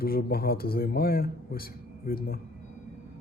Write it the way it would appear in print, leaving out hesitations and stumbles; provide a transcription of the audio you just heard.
Дуже багато займає, ось видно.